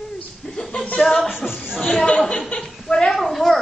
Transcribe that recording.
So, you know, whatever works.